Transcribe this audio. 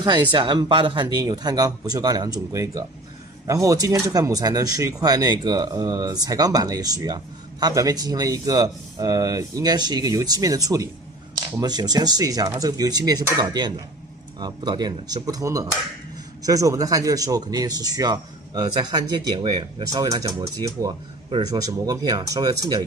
看一下 M8 的焊钉有碳钢、不锈钢两种规格。然后今天这块母材呢是一块那个彩钢板类似于啊，它表面进行了一个应该是一个油漆面的处理。我们首先试一下，它这个油漆面是不导电的啊，不导电的，是不通的啊。所以说我们在焊接的时候肯定是需要在焊接点位要稍微拿角磨机或者说是磨光片啊，稍微要蹭掉一。